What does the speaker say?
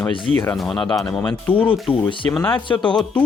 Зіграного на даний момент туру, туру 17-го. Тут.